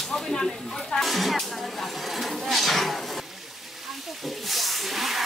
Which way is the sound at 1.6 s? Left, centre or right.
Centre.